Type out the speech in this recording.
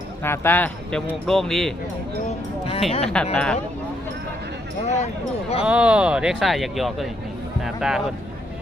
หน้าตาจมูกโด่งดี นี่หน้าตา โอ้เด็กซ่าอยากหยอกเลยนี่หน้าตาเพิ่น